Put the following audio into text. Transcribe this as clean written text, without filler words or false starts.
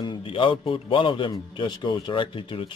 The output, one of them just goes directly to the